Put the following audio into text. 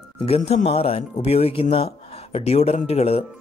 ഗന്ധം മാറാൻ ഉപയോഗിക്കുന്ന ഡിയോഡറൻറ്റുകൾ.